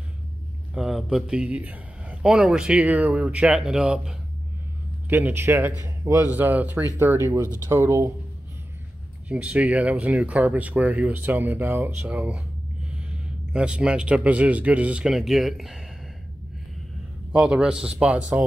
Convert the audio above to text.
But the owner was here. We were chatting it up, getting a check. It was 330 was the total. You can see, yeah, that was a new carpet square he was telling me about. So that's matched up as good as it's going to get. All the rest of the spots all